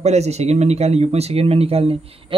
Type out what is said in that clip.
सबैलाई चाहिँ सेकेन्डमा निकाल्ने, यो पनि सेकेन्डमा निकाल्ने।